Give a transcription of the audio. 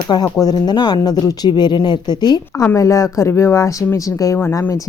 ಕಾಳು ಹಾಕೋದ್ರಿಂದನ ಅನ್ನದ ರುಚಿ ಬೇರೆನೇ ಇರ್ತೈತಿ. ಆಮೇಲೆ ಕರಿಬೇವು, ಹಸಿಮೆಣ್ಸಿನ್ಕಾಯಿ, ಒಣ ಮೆಣಸಿನ್ಕಾಯಿ.